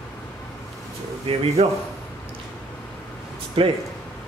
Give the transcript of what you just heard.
So there we go. Let's play it.